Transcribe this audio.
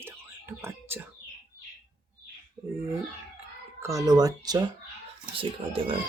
দেখো একটা বাচ্চা, এই কালো বাচ্চা, সেখানে দেখা।